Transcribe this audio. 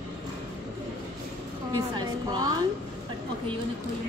Besides Call my cry. mom. Okay, you're gonna call your